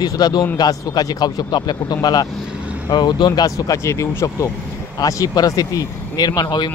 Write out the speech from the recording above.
सुद्धा दोन घास सुखाचे खाऊ शकतो, आपल्या कुटुंबाला दोन घास सुखाचे देऊ शकतो. अशी परिस्थिती निर्माण व्हावी.